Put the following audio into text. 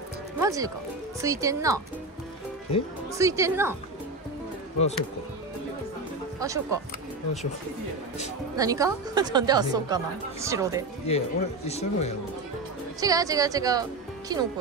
マジか。ついてんな。え？ついてんな。あ、そうか。あ、そうか。あ、そう。何か？なんであ、そうかな。白で。いやいや、俺一緒のやろ。違う違う違う。キノコ。